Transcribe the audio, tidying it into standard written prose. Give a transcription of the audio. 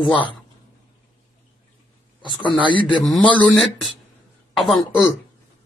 Pouvoir. Parce qu'on a eu des malhonnêtes avant eux.